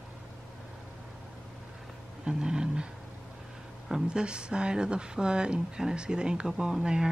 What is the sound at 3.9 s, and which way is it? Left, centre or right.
Speech, centre.